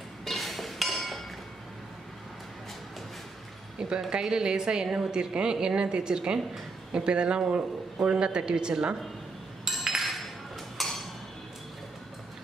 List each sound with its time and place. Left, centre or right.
0.2 s clink: centre
4.1 s a woman's voice: centre
9.7 s clink: centre
10.8 s a sound: centre